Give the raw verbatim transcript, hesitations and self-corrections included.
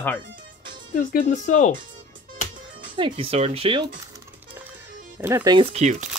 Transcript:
Heart. Feels good in the soul. Thank you, Sword and Shield. And that thing is cute.